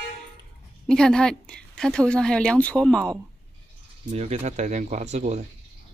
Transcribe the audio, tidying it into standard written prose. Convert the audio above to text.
你看它，它头上还有两撮毛。没有给它带点瓜子过来。